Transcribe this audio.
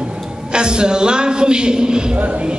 That's a lie from hell.